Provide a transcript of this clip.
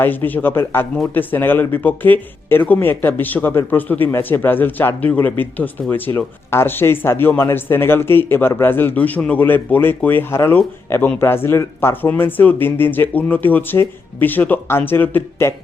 বিশ্বকাপের আগ মুহূর্তে সেনেগালের বিপক্ষে এরকমই একটা বিশ্বকাপের প্রস্তুতি ম্যাচে ব্রাজিল 4-2 গোলে বিধ্বস্ত হয়েছিল। আর সেই সাদিও মানের সেনেগালকেই এবার ব্রাজিল 2-0 গোলে বলে কয়ে হারালো এবং ব্রাজিলের পারফরমেন্সেও দিন দিন যে উন্নতি হচ্ছে, বিশেষত আনচেলত্তির।